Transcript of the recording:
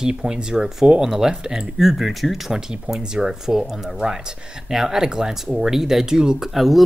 20.04 on the left and Ubuntu 20.04 on the right. Now, at a glance already, they do look a little